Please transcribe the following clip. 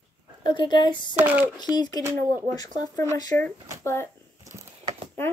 Okay guys, so he's getting a wet washcloth for my shirt, but now.